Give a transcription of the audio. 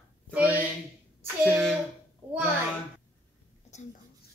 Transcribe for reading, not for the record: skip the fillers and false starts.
3, 2, 1. It's on pause.